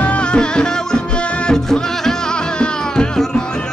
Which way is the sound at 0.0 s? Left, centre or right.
Centre.